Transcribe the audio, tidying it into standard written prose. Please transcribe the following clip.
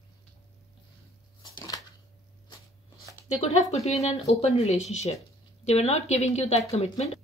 They could have put you in an open relationship. They were not giving you that commitment.